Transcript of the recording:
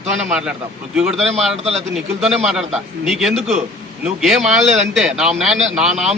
మాట్లాడతా, పృథ్వీ గడితోనే మాట్లాడతా, లేకపోతే నిఖిల్తోనే మాట్లాడతా. నీకెందుకు? నువ్వు గేమ్ ఆడలేదు అంతే. నా.